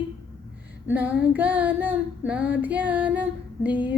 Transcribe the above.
నా గానం నా ధ్యానం నీ.